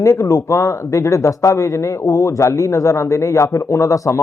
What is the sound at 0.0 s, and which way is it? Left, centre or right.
Speech, left.